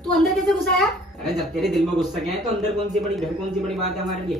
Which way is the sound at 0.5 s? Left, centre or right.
Centre.